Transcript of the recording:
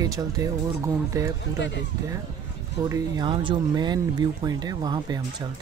चलते हैं और घूमते हैं, पूरा देखते हैं। और यहाँ जो main view point है वहाँ पे हम चलते हैं।